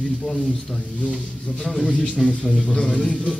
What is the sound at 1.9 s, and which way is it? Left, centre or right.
A man's voice, centre.